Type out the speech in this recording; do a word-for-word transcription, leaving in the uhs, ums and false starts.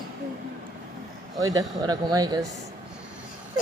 ওই দেখো, ওরা ঘুমাই গেছে।